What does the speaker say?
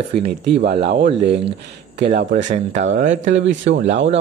Definitiva la orden que la presentadora de televisión Laura.